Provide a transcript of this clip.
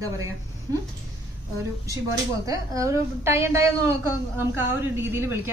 എന്താ പറയുക, ഒരു ഷിബോറി പോലത്തെ ഒരു tie and dye എന്നൊക്കെ നമുക്ക് ആ ഒരു രീതിയിൽ വിളിക്കാം.